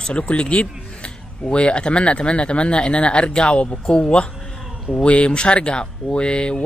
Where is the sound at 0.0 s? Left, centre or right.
Left.